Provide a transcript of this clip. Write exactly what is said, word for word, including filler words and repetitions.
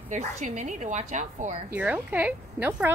There's too many to watch out for. You're okay. No problem.